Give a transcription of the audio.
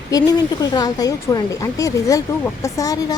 ఎన్ని వెంట్రుకలు రాలుతాయో చూడండి. అంటే రిజల్ట్ ఒక్కసారి.